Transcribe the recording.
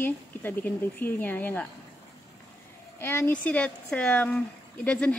Kita bikin reviewnya, ya nggak? And you see that it doesn't.